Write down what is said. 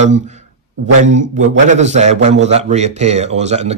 Whatever's there, when will that reappear, or is that in the